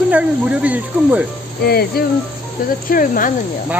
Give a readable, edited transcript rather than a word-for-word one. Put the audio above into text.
끝날 무렵이 끝물. 예, 지금 그래서 키로에 10,000원이요.